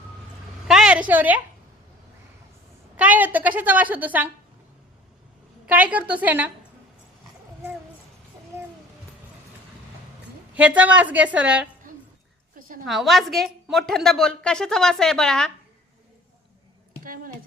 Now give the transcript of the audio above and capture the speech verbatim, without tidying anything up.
काय आहे रे शौर्य? काय होतं? कशाचा वास होतो सांग. काय करतोस हे ना? ह्याचा वास घे सरळ. हा, वास घे, मोठ्यांदा बोल. कशाचा वास आहे बाळा हा? काय म्हणायचं?